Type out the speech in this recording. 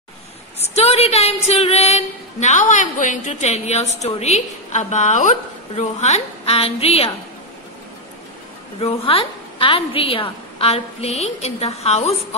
Story time, children. Now I am going to tell you a story about Rohan and Riya. Rohan and Riya are playing in the house.